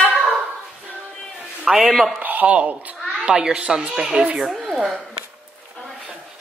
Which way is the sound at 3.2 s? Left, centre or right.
Centre.